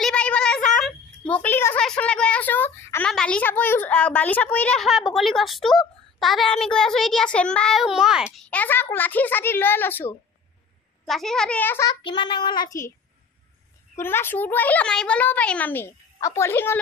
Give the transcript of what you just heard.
পাৰিবলৈ যাম। বকলি গছৰ ওচৰলৈ গৈ আছো। আমাৰ বালিচাপৰিতে হয় বকলি গছটো, তাতে আমি গৈ আছো এতিয়া। চেম্বা আৰু মই। এয়া চাওক, লাঠি চাঠি লৈ লৈছো। লাঠি চাঠি, এয়া চাওক কিমান ডাঙৰ লাঠি। কোনোবা চোৰটো আহিলে মাৰিবলৈও পাৰিম আমি। আৰু পলিথিনো।